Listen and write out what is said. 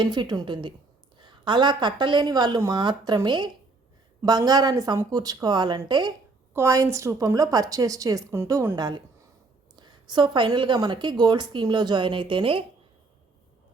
Benefit ఉంటుంది. అలా కట్టలేని వాళ్ళు మాత్రమే బంగారాన్ని సమకూర్చుకోవాలంటే కాయిన్స్ రూపంలో పర్చేస్ చేసుకుంటూ ఉండాలి. సో ఫైనల్గా మనకి గోల్డ్ స్కీమ్లో జాయిన్ అయితేనే.